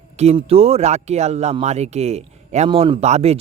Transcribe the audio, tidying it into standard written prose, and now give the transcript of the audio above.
কিন্তু রাকে আল্লাহ মারেকে, এমনভাবে।